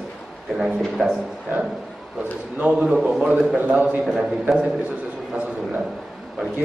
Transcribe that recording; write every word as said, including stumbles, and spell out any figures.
Telangiectasias, ¿ya? Entonces, nódulo con bordes perlados y telangiectasias, eso es un vaso celular. Cualquier